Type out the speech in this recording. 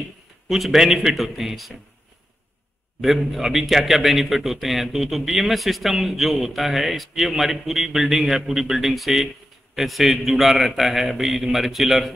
कुछ बेनिफिट होते हैं इससे। अभी क्या क्या बेनिफिट होते हैं, तो बीएमएस सिस्टम जो होता है, इसकी हमारी पूरी बिल्डिंग है, पूरी बिल्डिंग से जुड़ा रहता है। भाई हमारे चिलर।